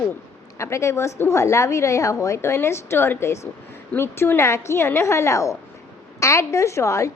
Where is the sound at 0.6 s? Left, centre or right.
Left.